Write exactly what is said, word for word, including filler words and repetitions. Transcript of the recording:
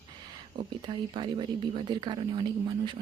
ও পিতা, এই পারিবারিক বিবাদের কারণে অনেক মানুষ।